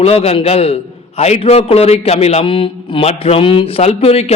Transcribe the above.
உலோகங்கள் ஹைட்ரோகுளோரிக் அமிலம் மற்றும் சல்பூரிக்.